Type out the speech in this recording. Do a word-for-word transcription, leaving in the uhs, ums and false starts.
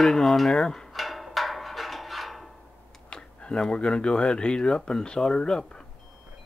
On there, and then we're gonna go ahead and heat it up and solder it up.